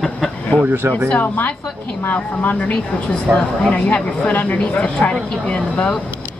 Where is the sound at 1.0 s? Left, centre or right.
Left.